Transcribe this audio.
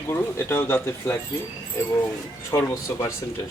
গরু এটাও জাতে ফ্লেকভি এবং সর্বোচ্চ পার্সেন্টেজ।